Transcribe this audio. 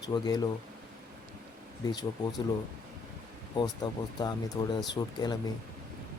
बीचवर गेलो, बीचवर पोचलो. पोचता पोचता आम्ही थोडं शूट केलं मी.